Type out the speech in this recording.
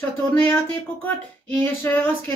Csatornajátékokat, és azt